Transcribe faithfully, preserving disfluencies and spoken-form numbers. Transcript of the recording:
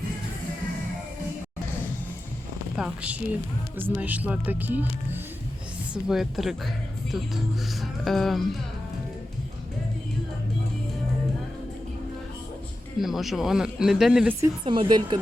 Так, ще знайшла такий светрик тут. Е, не можу, вона ніде не висить ця моделька.